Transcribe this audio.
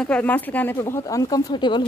के बाद मास्क लगाने पे बहुत अनकंफर्टेबल।